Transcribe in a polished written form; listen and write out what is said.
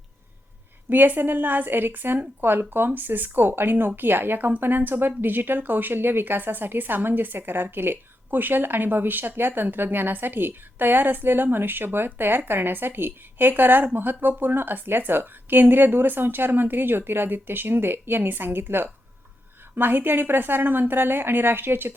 बीएसएनएलनं आज Ericsson, Qualcomm, Cisco आणि Nokia या कंपन्यांसोबत डिजिटल कौशल्य विकासासाठी सामंजस्य करार केले. कुशल आणि भविष्यातल्या तंत्रज्ञानासाठी तयार असलेलं मनुष्यबळ तयार करण्यासाठी हे करार महत्त्वपूर्ण असल्याचं केंद्रीय दूरसंचार मंत्री ज्योतिरादित्य शिंदे यांनी सांगितलं. माहिती आणि प्रसारण मंत्रालय आणि राष्ट्रीय.